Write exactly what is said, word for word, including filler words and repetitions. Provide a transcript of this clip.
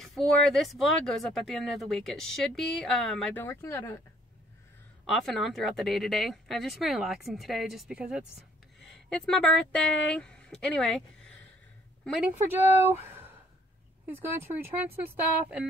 For this vlog goes up at the end of the week. It should be, um, I've been working on it off and on throughout the day today. I've just been relaxing today just because it's, it's my birthday. Anyway, I'm waiting for Joe. He's going to return some stuff and